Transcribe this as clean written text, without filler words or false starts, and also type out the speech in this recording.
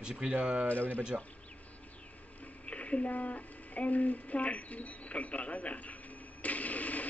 J'ai pris la Honey Badger. C'est la MK. Comme par hasard.